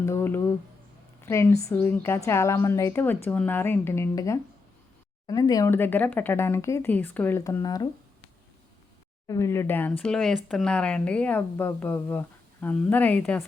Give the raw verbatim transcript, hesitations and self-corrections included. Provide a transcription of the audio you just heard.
బంధువులు, ఫ్రెండ్స్ ఇంకా చాలామంది అయితే వచ్చి ఉన్నారు ఇంటి నిండుగా. దేవుడి దగ్గర పెట్టడానికి తీసుకువెళ్తున్నారు. వీళ్ళు డ్యాన్సులు వేస్తున్నారండి. అబ్బబ్బబ్బా, అందరూ అయితే.